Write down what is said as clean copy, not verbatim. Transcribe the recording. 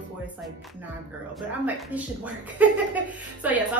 Before it's like, nah, girl. But I'm like, this should work. So yes,